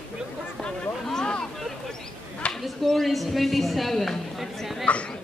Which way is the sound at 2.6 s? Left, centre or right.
Centre.